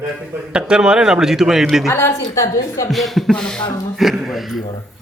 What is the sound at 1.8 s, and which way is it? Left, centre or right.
A woman's voice, left.